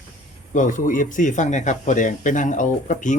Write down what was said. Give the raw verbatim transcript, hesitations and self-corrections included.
เว้าสู่ เอฟ ซี ฟังหนะครับพ่อแดงไปนั่งเอากับผี